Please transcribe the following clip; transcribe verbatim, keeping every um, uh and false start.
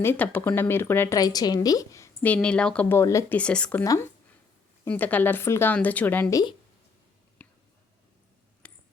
తప్పకుండా మీరు కూడా ట్రై చేయండి. దీన్ని ఇలా ఒక బౌల్లోకి తీసేసుకుందాం. ఇంత కలర్ఫుల్గా ఉందో చూడండి.